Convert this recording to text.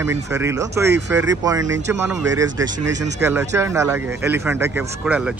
I mean ఫెర్రీలో. So ఈ ferry point నుంచి మనం వేరియస్ డెస్టినేషన్స్ కి వెళ్ళొచ్చు అండ్ అలాగే ఎలిఫెంటా కేవ్స్ కూడా వెళ్ళొచ్చు.